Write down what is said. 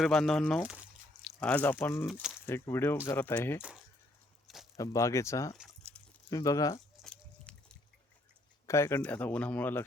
बांधवांनो, आज आपण एक व्हिडिओ करत आहे बागेचा. तुम्ही बघा काय आता उन्हामुळं लक्ष.